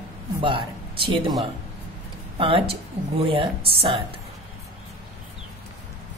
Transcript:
12 છેદમાં 5 ગુણ્યા 7.